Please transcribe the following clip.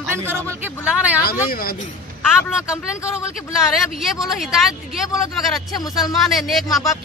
Complain करो बोल के बुला रहे हैं आप लोग कंप्लेन करो बोल के बुला रहे हैं। अब ये बोलो हिदायत, ये बोलो तुम अगर अच्छे मुसलमान है, नेक माँ बाप।